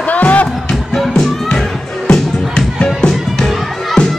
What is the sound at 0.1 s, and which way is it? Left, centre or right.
Music, left.